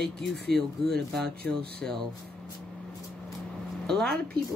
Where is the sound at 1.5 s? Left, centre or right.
Left.